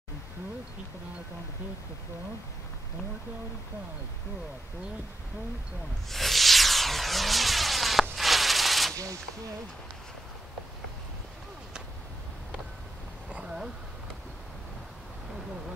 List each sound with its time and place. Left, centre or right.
6.0 s music: centre
8.9 s speech: right
13.3 s a sound: centre